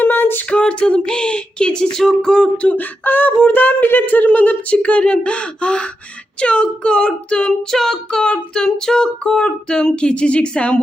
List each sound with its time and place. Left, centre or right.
0.0 s a capella: left
0.5 s child singing: left
2.7 s speech: left; by 7.5 s centre
7.7 s child singing: centre